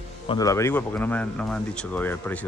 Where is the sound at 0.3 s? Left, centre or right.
Centre.